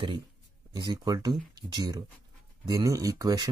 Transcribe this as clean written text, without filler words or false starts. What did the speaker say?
3 is equal to 0. దీన్ని equation.